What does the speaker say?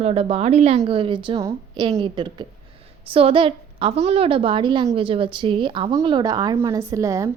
பாடி லாங்குவேஜும் இயங்கிட்டு இருக்குது. So that அவங்களோட பாடி லாங்குவேஜை வச்சு அவங்களோட ஆழ் மனசில்.